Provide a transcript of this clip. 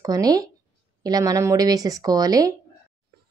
కొని ఇలా మనం ముడి వేసేసుకోవాలి.